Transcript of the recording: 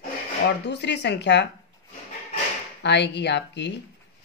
और दूसरी संख्या आएगी आपकी।